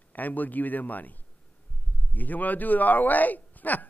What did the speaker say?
And we'll give you the money. You don't want to do it our way?